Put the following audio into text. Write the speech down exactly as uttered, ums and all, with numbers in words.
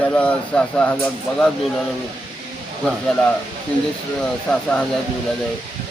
त्याला सहा सहा हजार पगार देऊ लागले वर्षाला. शिंदे स- सहा सहा हजार देऊ लागले.